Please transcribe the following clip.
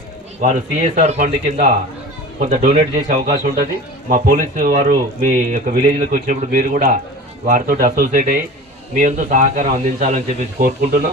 వారు CSR fund కింద కొంత డొనేట్ చేసే అవకాశం ఉంటుంది. మా పోలీసు వారు మీ యొక్క విలేజ్లకు వచ్చినప్పుడు మీరు కూడా వారితో అసోసియేట్ అయ్యి మీ వంతు సహకారం అందించాలని చెప్పేసి కోరుకుంటున్నాం.